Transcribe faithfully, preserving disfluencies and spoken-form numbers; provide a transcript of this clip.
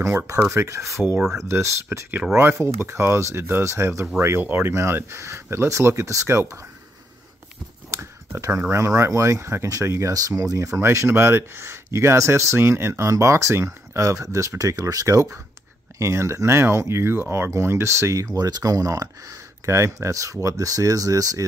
Going to work perfect for this particular rifle because it does have the rail already mounted. But let's look at the scope. If I turn it around the right way, I can show you guys some more of the information about it. You guys have seen an unboxing of this particular scope, and now you are going to see what it's going on. Okay, that's what this is. This is